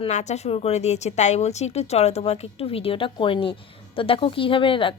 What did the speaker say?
নাচা শুরু করে দিয়েছে। তাই বলছি একটু চলো তোমাকে একটু ভিডিওটা করে নিই। তো দেখো কীভাবে।